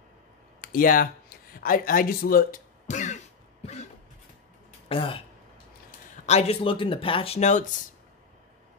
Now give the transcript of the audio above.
Yeah, I just looked. I just looked in the patch notes.